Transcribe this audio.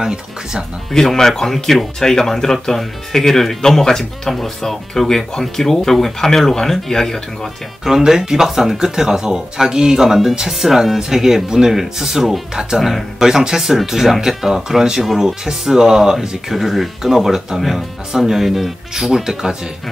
더 크지 않나? 그게 정말 광기로 자기가 만들었던 세계를 넘어가지 못함으로써 결국엔 광기로 결국엔 파멸로 가는 이야기가 된 것 같아요. 그런데 비 박사는 끝에 가서 자기가 만든 체스라는 세계의 문을 스스로 닫잖아요. 더 이상 체스를 두지 않겠다. 그런 식으로 체스와 이제 교류를 끊어버렸다면 낯선 여인은 죽을 때까지.